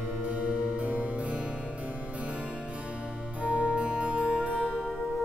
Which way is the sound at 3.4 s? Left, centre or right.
Right.